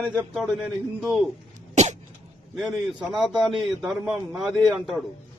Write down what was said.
చెప్తాడు, నేను హిందూ, నేను ఈ సనాతని ధర్మం నాదే అంటాడు.